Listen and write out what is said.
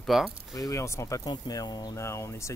Pas. Oui, on se rend pas compte, mais on essaye.